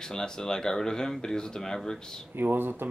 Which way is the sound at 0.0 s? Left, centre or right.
Centre.